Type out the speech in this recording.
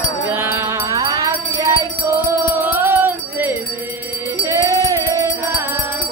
Gracia y concebida.